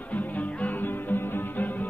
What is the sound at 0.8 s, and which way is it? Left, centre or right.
Music, left.